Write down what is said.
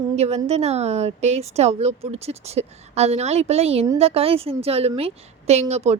இங்கே வந்து நான் டேஸ்ட்டு அவ்வளோ பிடிச்சிருச்சு. அதனால இப்போல்லாம் எந்த காய் செஞ்சாலுமே தேங்காய் போட்டு.